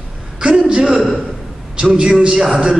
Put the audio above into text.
그는 저 정주영 씨 아들.